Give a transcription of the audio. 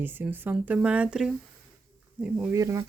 8 сантиметрів. Неймовірна.